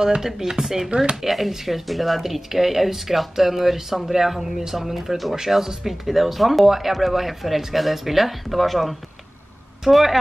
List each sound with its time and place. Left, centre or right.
0.0 s speech: centre
1.2 s speech: centre
5.3 s speech: centre